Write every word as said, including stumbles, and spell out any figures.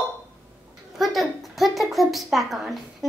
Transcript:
Put the put the clips back on.